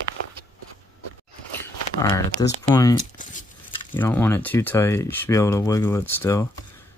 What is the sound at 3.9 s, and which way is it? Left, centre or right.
Speech, centre.